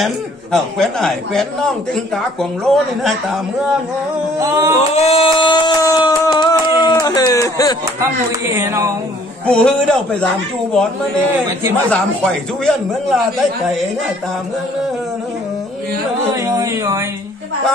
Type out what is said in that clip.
Hảư quén ải quén ꞌnọng ꞌtếng cá cuông ꞌlố ꞌnị ꞌnớ ta ꞌmướng. Ôi. Phủ ꞌhứ đaư pay dăm ꞌchu bón ꞌmá ꞌnê, ꞌmá dăm khỏi ꞌchu ꞌviến ꞌmướng ꞌla té cay ꞌnớ ta ꞌmướng ꞌnớ. Ôi, ôi, ôi.